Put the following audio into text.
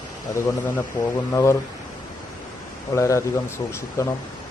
അതുകൊണ്ട് തന്നെ പോകുന്നവർ വളരെയധികം സൂക്ഷിക്കണം.